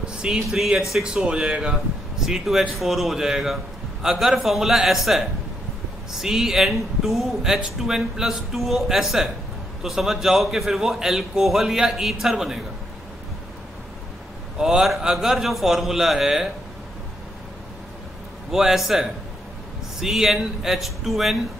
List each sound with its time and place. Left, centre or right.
0.1 s a sound: centre
0.5 s a man's voice: centre
1.0 s a man's voice: centre
14.6 s a man's voice: centre
18.5 s a man's voice: centre